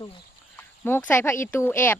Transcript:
หมกใส่ผักอีตูแอบ